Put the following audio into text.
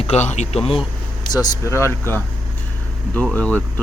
І тому ця спіралька до